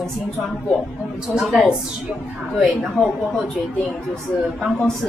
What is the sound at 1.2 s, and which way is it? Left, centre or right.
A woman's voice, centre.